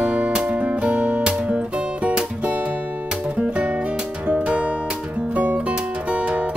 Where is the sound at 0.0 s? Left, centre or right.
Right.